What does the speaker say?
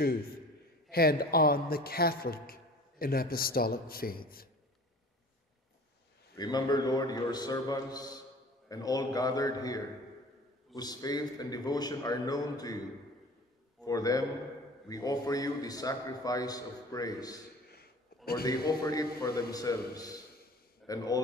Truth and on the Catholic and Apostolic faith. Remember, Lord, your servants and all gathered here, whose faith and devotion are known to you. For them we offer you the sacrifice of praise, for they offer it for themselves and all.